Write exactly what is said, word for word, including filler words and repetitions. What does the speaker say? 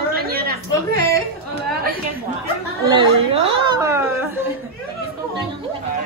Okay, hola. Le digo.